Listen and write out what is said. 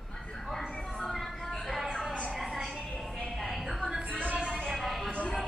まずは何でも相談カウンターへお越しください。どこの通信会社もご自由。